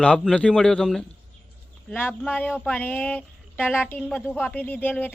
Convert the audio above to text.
લાભ નથી મળ્યો તમને? લાભ માર્યો, પણ એ તલાટીને બધું આપી દીધેલું.